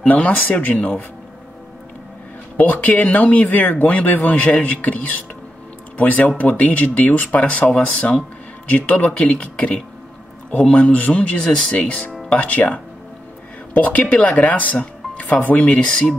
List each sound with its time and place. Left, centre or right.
0.1 s speech: left
2.5 s speech: left